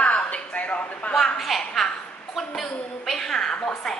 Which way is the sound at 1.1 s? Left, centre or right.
Centre.